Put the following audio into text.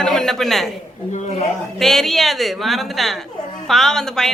முன்ன பின்ன தெரியாது, மறந்துட்டேன். பாவம் அந்த பையன்.